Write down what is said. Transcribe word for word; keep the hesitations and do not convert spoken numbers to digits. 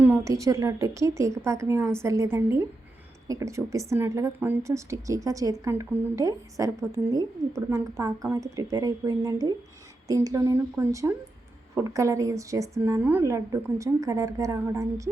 మోతీచూర్ లడ్డుకి తీగ పాకం ఏం అవసరం లేదండి. ఇక్కడ చూపిస్తున్నట్లుగా కొంచెం స్టిక్కీగా చేతికి అంటుకుంటుంటే సరిపోతుంది. ఇప్పుడు మనకు పాకం అయితే ప్రిపేర్ అయిపోయిందండి. దీంట్లో నేను కొంచెం food colour use చేస్తున్నాను, లడ్డు కొంచెం కలర్గా రావడానికి.